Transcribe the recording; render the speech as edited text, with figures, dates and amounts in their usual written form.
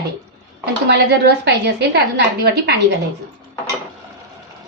आहे. पण तुम्हाला जर रस पाहिजे असेल तर अजून अर्धी वाटी पाणी घालायचं.